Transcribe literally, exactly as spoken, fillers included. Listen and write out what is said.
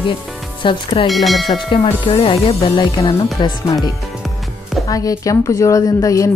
Subscribe ಆಗಿಲ್ಲ ಅಂದರೆ subscribe ಮಾಡ್ಕೊಳ್ಳಿ, ಹಾಗೆ ಬೆಲ್ ಐಕನನ್ನು ಪ್ರೆಸ್ ಮಾಡಿ. ಹಾಗೆ ಕೆಂಪು ಜೋಳದಿಂದ ಏನು.